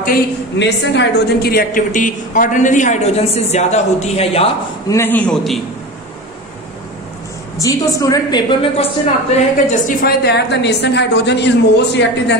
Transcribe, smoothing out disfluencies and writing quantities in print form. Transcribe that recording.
वाकई nascent hydrogen की reactivity ordinary hydrogen से ज्यादा होती है या नहीं होती। जी तो स्टूडेंट पेपर में क्वेश्चन आते हैं कि justify that the nascent hydrogen is most reactive than।